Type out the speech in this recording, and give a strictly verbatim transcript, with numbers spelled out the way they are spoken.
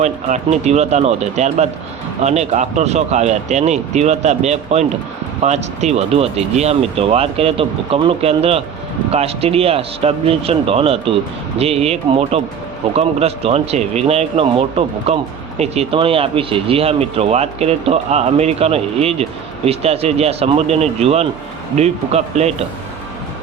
Point આઠની તીવ્રતાનો હતો. ત્યારબાદ અનેક આફ્ટરશોક આવ્યા, તેની તીવ્રતા બે પોઈન્ટ પાંચથી વધુ હતી. જી હા મિત્રો, વાત કરીએ તો ભૂકંપનું કેન્દ્ર કાસ્કેડિયા સબડક્શન ઝોન હતું, જે એક મોટો ભૂકંપગ્રસ્ત ઝોન છે. વૈજ્ઞાનિકોનો મોટો ભૂકંપની ચેતવણી આપી છે. જી હા મિત્રો, વાત કરીએ તો આ અમેરિકાનો એ જ વિસ્તાર છે જ્યાં સમુદ્રની જુઆન ડી ફુકા પ્લેટ.